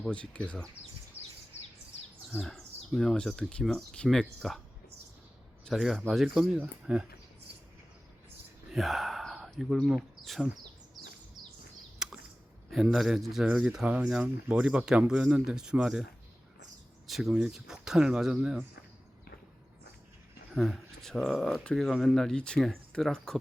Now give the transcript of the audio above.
아버지께서 운영하셨던 김핵가 자리가 맞을 겁니다. 예. 야, 이 골목 참 옛날에 진짜 여기 다 그냥 머리밖에 안 보였는데 주말에 지금 이렇게 폭탄을 맞았네요. 예, 저쪽에가 맨날 2층에 뜨락커.